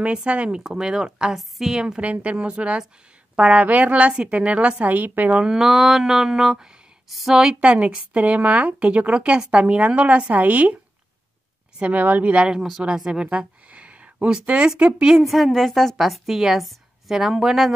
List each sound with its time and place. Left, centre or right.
0.0 s a woman's voice: right
0.7 s speech: centre
1.8 s a woman's voice: right
5.3 s speech: centre
7.6 s a woman's voice: right
11.8 s speech: right
12.8 s a woman's voice: centre
15.2 s a woman's voice: centre